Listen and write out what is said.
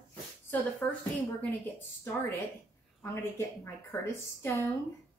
So the first thing we're going to get started, I'm going to get my Curtis Stone.